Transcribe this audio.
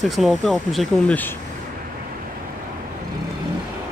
86 62 15.